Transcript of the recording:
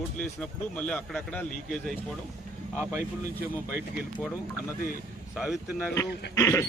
రోడ్లు వేసినప్పుడు మళ్ళీ అక్కడక్కడ లీకేజ్ అయిపోవడం, ఆ పైపుల నుంచి ఏమో బయటకు వెళ్ళిపోవడం అన్నది సావిత్రి నగరు.